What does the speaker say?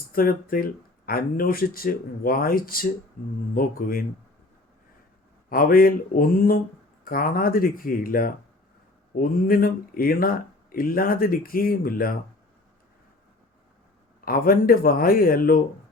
പുസ്തകത്തിൽ അന്വേഷിച്ച് വായിച്ച് നോക്കുവിൻ. അവയിൽ ഒന്നും കാണാതിരിക്കുകയില്ല, ഒന്നിനും ഇണ ഇല്ലാതിരിക്കുകയുമില്ല. അവന്റെ വായല്ലോ.